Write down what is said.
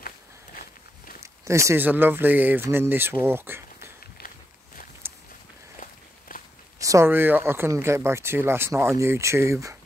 This is a lovely evening, this walk. Sorry I couldn't get back to you last night on YouTube.